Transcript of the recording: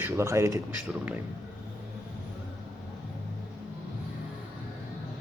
Yaşıyorlar. Hayret etmiş durumdayım.